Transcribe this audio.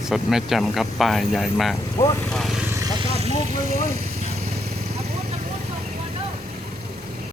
สดแม่แจ่มครับป้ายใหญ่มาก ประกาศโมกเลยเว้ย